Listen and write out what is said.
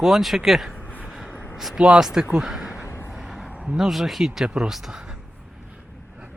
Кончики з пластику. Ну, жахіття просто.